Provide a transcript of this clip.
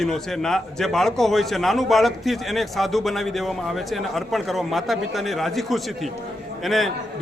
છે ના, જે બાળકો હોય છે, નાનું બાળકથી જ એને સાધુ બનાવી દેવામાં આવે છે. એને અર્પણ કરવા માતા પિતાની રાજી ખુશીથી એને.